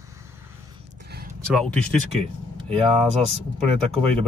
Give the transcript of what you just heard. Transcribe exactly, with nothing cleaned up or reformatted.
Třeba u ty čtyřky. Já zas úplně takovej dobrý.